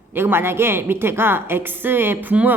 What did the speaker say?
얘가 만약에 밑에가 x의 분모.